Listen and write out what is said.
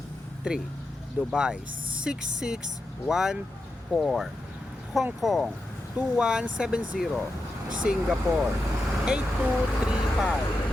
3. Dubai 6614. Hong Kong 2170. Singapore 8235.